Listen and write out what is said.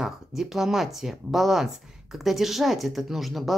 Дипломатия, баланс, когда держать этот нужно баланс.